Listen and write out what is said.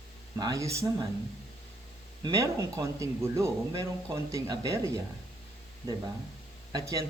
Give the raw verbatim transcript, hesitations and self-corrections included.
Maayos naman. Merong konting gulo, merong konting aberya, 'di ba? At yan.